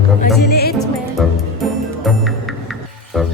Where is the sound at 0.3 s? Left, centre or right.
Left.